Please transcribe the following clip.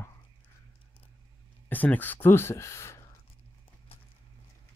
It's an exclusive.